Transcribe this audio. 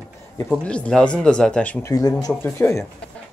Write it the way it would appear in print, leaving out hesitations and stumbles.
Yapabiliriz. Lazım da zaten. Şimdi tüylerini çok döküyor ya.